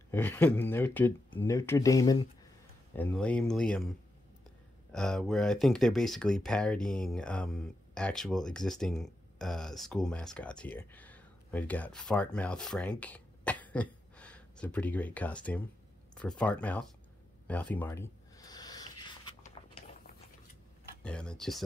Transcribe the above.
Notre Dame and Lame Liam, where I think they're basically parodying actual existing school mascots here. We've got Fartmouth Frank. It's a pretty great costume for Fartmouth, Mouthy Marty. And it just